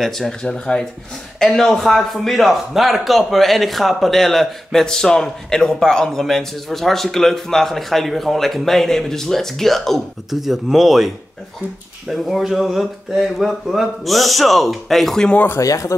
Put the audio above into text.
Kletsen en gezelligheid. En dan ga ik vanmiddag naar de kapper en ik ga padellen met Sam en nog een paar andere mensen. Het wordt hartstikke leuk vandaag en ik ga jullie weer gewoon lekker meenemen. Dus let's go! Wat doet hij dat mooi. Even goed bij mijn oor zo. Hup, hup, hup, hup. Zo! Hey, goedemorgen. Jij gaat ook